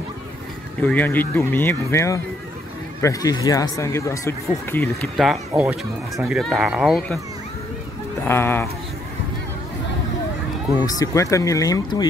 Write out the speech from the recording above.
E hoje é um dia de domingo, venha prestigiar a sangria do açude de Forquilha, que tá ótima. A sangria tá alta, tá com 50 milímetros.